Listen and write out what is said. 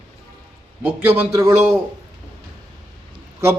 ಮುಖ್ಯಮಂತ್ರಿಗಳು.